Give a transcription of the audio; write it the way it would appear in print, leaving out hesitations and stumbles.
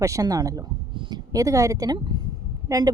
പക്ഷം എന്നാണല്ലോ. ഏത് കാര്യത്തിനും രണ്ട്.